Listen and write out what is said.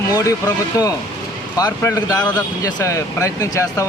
మోడీ ప్రభుత్వం కార్పొరేట్లకు దారాదత్తం చేసే ప్రయత్నం చేస్తూ.